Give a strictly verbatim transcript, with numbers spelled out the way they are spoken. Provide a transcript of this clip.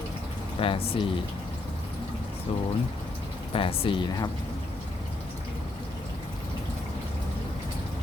แปด สี่ ศูนย์ แปด สี่ นะครับ